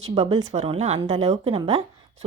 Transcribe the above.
Bubbles வரும்ல, அந்த அளவுக்கு நம்ம.